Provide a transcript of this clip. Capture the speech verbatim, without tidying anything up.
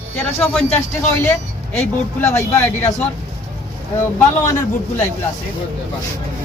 তেরোশো পঞ্চাশ টাকা হইলে এই বুটগুলা ভাইবা এডিডাসর ভালো মানের বুটগুলা এগুলো আছে।